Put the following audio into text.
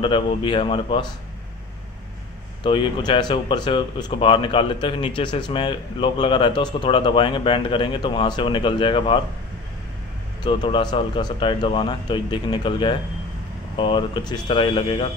है वो भी है हमारे पास। तो ये कुछ ऐसे ऊपर से उसको बाहर निकाल लेते हैं, फिर नीचे से इसमें लॉक लगा रहता है, उसको थोड़ा दबाएंगे, बैंड करेंगे तो वहाँ से वो निकल जाएगा बाहर। तो थोड़ा सा हल्का सा टाइट दबाना है, तो ये देखिए निकल गया है और कुछ इस तरह ही लगेगा।